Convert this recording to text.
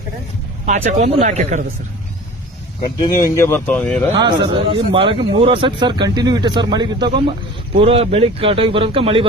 ಆಚೆಕ್ ಒಂದು 4 ಎಕರೆ ಅದ sir. Continue ಹಿಂಗೆ ಬರ್ತಾವ ನೀರು? ಹಾ ಸರ್, ಈ ಮಳೆಗೆ 3 ವರ್ಷ ಆಯ್ತು ಸರ್ ಕಂಟಿನ್ಯೂ ಇಟ್ಟೆ ಸರ್. ಮಳಿ ಬಿದ್ದಾಗೊಮ್ಮೆ ಪೂರಾ ಬೆಳೆ ಕಟಾವಿ ಬರೋದಕ್ಕೆ ಮಳಿ.